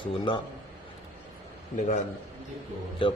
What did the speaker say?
0เนาะนึกว่า จบ